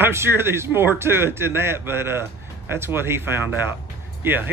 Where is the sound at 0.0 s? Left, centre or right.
Centre.